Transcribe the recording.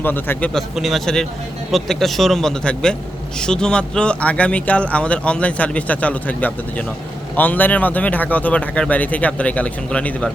বন্ধ থাকবে, প্লাস পূর্ণিমা শাড়ির প্রত্যেকটা শোরুম বন্ধ থাকবে। শুধুমাত্র আগামীকাল আমাদের অনলাইন সার্ভিসটা চালু থাকবে আপনাদের জন্য। অনলাইনের মাধ্যমে ঢাকা অথবা ঢাকার বাইরে থেকে আপনারা এই কালেকশনগুলো নিতে পারবেন।